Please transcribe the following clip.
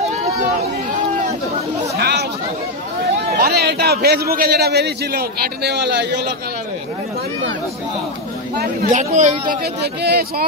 আরে এটা ফেসবুকে যেটা বেরিয়েছিল কাটনেওয়ালা ইয়েলো কালারের। দেখো এইটাকে দেখে সব।